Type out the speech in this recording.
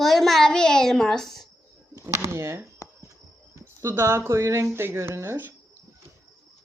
Koyu mavi elmas. Niye? Su daha koyu renkte görünür.